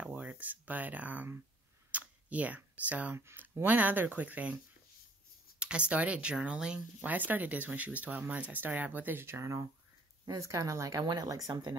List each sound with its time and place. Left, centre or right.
0.1 s speech: right
1.9 s camera: right
3.6 s speech: right
5.6 s speech: centre
7.0 s speech: right
9.4 s speech: right